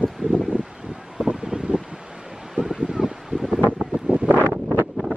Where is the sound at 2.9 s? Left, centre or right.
Centre.